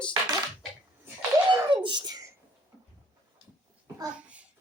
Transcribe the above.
Düştü. Benim de düştü. Al.